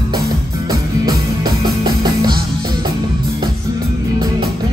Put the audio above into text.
(no speech)